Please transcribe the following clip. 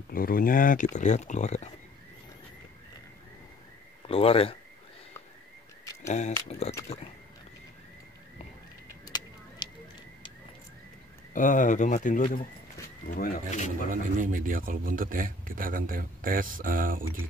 Pelurunya kita lihat keluar ya. Keluar ya. Sebentar kita. Udah matiin dulu deh, Bu. Pelurunya ya teman-teman, ini media kol buntut ya. Kita akan tes uji.